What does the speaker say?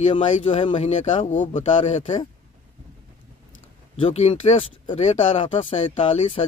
EMI जो है महीने का वो बता रहे थे, जो कि इंटरेस्ट रेट आ रहा था 47।